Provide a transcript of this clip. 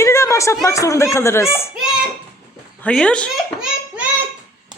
Yeniden başlatmak zorunda kalırız. Hayır.